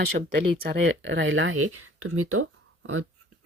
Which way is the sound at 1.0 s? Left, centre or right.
Right.